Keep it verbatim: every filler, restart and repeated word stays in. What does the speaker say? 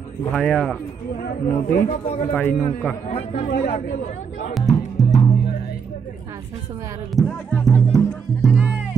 ভায়া নদী বাই নৌকা। আসার সময় আরো।